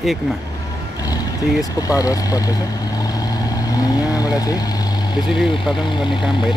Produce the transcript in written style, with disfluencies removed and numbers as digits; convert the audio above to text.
1 मा चाहिँ यसको पावर हाउस पर्दछ। अनि यहाँबाट चाहिँ बिजुली उत्पादन गर्ने काम भइरहेको।